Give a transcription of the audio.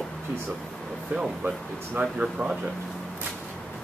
Piece of film, but it's not your project.